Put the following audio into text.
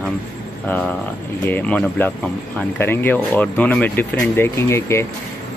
हम ये मोनोब्लॉक हम ऑन करेंगे और दोनों में डिफरेंट देखेंगे कि।